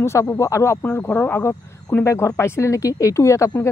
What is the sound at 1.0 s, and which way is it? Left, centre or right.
Speech, left.